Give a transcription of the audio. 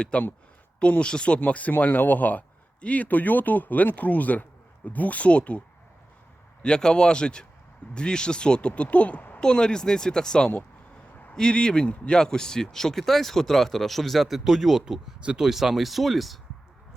Там тонну 600 максимальна вага. І Toyota Land Cruiser 200, яка важить 2600, тобто тона різниці так само. І рівень якості, що китайського трактора, що взяти Toyota, це той самий Solis.